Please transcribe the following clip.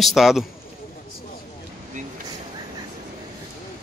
Estado.